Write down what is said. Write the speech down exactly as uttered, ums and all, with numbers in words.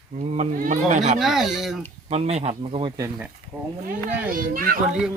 มันมัน ของ ไม่หัด ง่ายๆเอง มันไม่หัดมันก็ไม่เป็นเนี่ย ของมันง่ายๆเองดีกว่าเลี้ยง